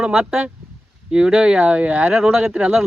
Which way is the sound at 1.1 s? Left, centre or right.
Centre.